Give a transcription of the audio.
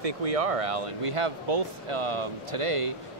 Think we are, Alan. We have both today.